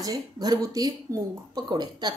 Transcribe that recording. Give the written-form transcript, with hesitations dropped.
माझे घरगुती मूग पकोडे. त्यात.